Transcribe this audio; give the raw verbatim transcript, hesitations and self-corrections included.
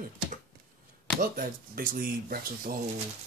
Well, that basically wraps up the whole.